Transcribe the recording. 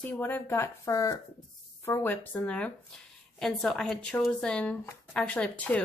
See what I've got for WIPs in there. And so I had chosen, actually I have two.